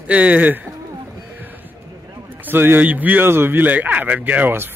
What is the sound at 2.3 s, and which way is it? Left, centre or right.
A man's voice, right.